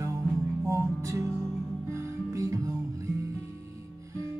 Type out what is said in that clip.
Don't want to be lonely.